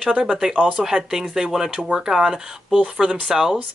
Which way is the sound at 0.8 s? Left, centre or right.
Centre.